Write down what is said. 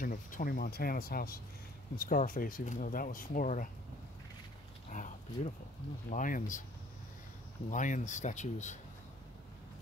Of Tony Montana's house in Scarface, even though that was Florida. Wow, beautiful. Those lion statues.